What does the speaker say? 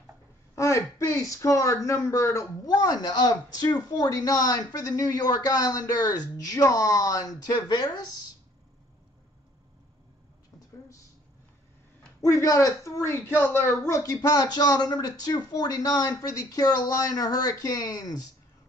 All right, base card numbered 1 of 249 for the New York Islanders, John Tavares. John Tavares. We've got a three-color rookie patch auto number to 249 for the Carolina Hurricanes,